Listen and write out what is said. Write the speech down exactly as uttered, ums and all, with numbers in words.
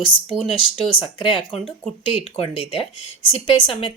ಸ್ಪೂನಷ್ಟು ಸಕ್ಕರೆ ಹಾಕ್ಕೊಂಡು ಕುಟ್ಟಿ ಇಟ್ಕೊಂಡಿದ್ದೆ. ಸಿಪ್ಪೆ ಸಮೇತ.